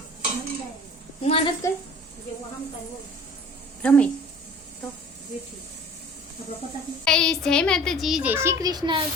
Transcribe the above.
હું આનંદ કઈ રમે તો. જય માતાજી, જય શ્રી કૃષ્ણ.